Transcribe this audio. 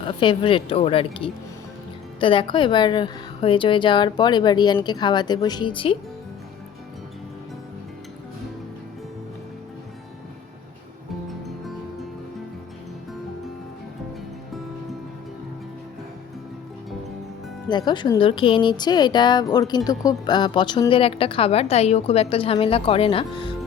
Favourite ওর আর কি। তো দেখো এবার হয়ে যাওয়ার পর এবার রিয়ানকে খাওয়াতে বসিয়েছি। দেখো সুন্দর খেয়ে নিচ্ছে। এটা ওর কিন্তু খুব পছন্দের একটা খাবার, তাই ও খুব একটা ঝামেলা করে না।